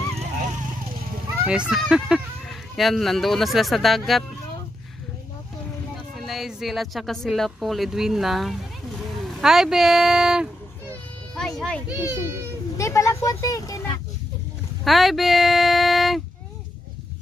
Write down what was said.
Yes. Yan, nandoon na sila sa dagat. Sila Izil at saka sila Paul Edwina. Hi, Be! Hi, hi. Te, palakwat te. Hi, Be!